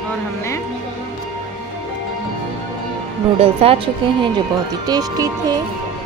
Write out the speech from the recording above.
और हमने नूडल्स आ चुके हैं जो बहुत ही टेस्टी थे।